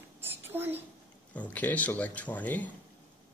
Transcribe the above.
It's 20. Okay, select 20.